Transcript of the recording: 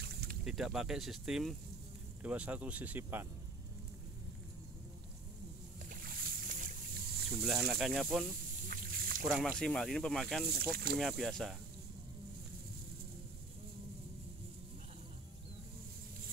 Tidak pakai sistem dewasa satu sisipan. Jumlah anakannya pun kurang maksimal. Ini pemakaian pupuk kimia biasa.